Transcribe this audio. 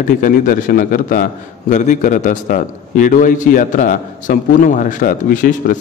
ठिकाणी दर्शनाकरता गर्दी करत असतात. येडूआईची यात्रा संपूर्ण महाराष्ट्रात विशेष प्रसिद्ध.